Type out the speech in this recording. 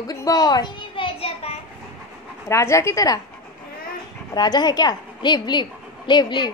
Good boy. बैठ जाता है राजा की तरह। राजा है क्या? Leave leave leave leave.